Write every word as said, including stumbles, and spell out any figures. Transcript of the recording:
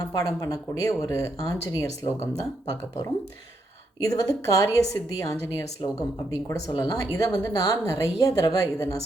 மனப்பாடம் பண்ணக்கூடிய ஒரு ஆஞ்சநேயர் ஸ்லோகம் தான் பார்க்க போகிறோம். இது வந்து காரிய சித்தி ஆஞ்சநேயர் ஸ்லோகம் அப்படின்னு கூட சொல்லலாம். இதை வந்து நான் நிறைய தடவை இதை நான்.